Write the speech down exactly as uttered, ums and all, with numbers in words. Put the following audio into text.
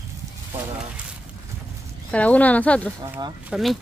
Para... Para uno de nosotros. Ajá. Para mí.